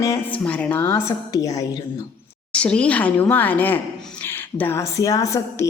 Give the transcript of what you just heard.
സ്മരണാസക്തിയായിരുന്നു. Shri Hanuman ദാസ്യാസക്തി.